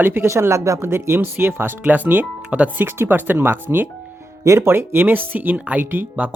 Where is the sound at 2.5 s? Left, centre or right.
Right.